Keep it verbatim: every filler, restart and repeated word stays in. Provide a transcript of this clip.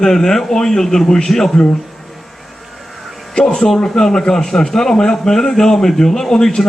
Derneği on yıldır bu işi yapıyor. Çok zorluklarla karşılaştılar ama yapmaya da devam ediyorlar. Onun için